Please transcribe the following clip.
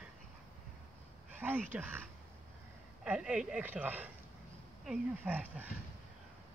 50. En één extra. 51.